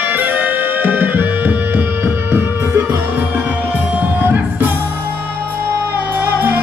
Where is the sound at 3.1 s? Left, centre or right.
Right.